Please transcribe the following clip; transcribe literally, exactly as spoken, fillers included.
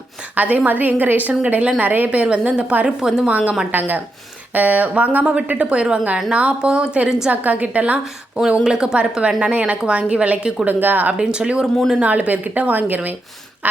அதே மாதிரி எங்கள் ரேஷன் கடையில் நிறைய பேர் வந்து அந்த பருப்பு வந்து வாங்க மாட்டாங்க, வாங்காமல் விட்டுட்டு போயிடுவாங்க. நான் அப்போது தெரிஞ்ச அக்கா கிட்டலாம் உங்களுக்கு பருப்பு வேண்டான்னா எனக்கு வாங்கி விலைக்கு கொடுங்க அப்படின்னு சொல்லி ஒரு மூணு நாலு பேர்கிட்ட வாங்கிடுவேன்.